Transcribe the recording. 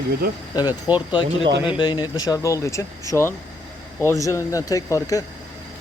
Geliyordu. Evet, Ford'da kilitleme Onu dahi- beyni dışarıda olduğu için şu an orijinalinden tek farkı.